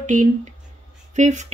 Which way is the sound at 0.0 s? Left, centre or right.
Right.